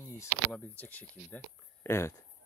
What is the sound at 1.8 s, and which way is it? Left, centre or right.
Speech, left.